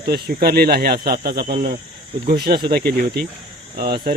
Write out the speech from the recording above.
स्वीकारलेलं आहे असं आताच आपण उद्घोषणासुद्धा केली होती. सर.